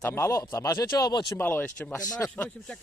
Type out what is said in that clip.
Та мало, та маш нічого, або чи мало іщи маш? Та маш, мусим так.